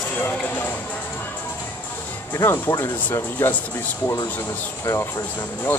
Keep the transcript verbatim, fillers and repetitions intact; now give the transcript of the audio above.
Year, I could know. And how important it is, I mean, you guys to be spoilers in this playoff race. I mean, y'all.